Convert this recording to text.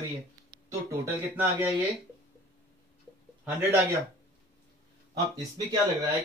है, तो टोटल कितना आ गया, ये 100 आ गया। अब इसमें क्या लग रहा है?